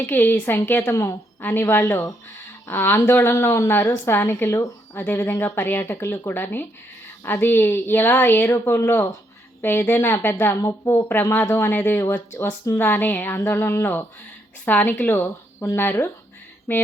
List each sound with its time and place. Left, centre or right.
0.0 s a woman's voice: left